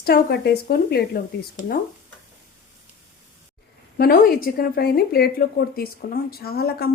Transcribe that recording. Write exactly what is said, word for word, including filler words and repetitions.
Stove కట్టేసుకొని ప్లేట్లోకి తీసుకుందాం. మనం ఈ చికెన్ ఫ్రైని ప్లేట్లో కూడా తీసుకున్నాం. చాలా కమ్మ.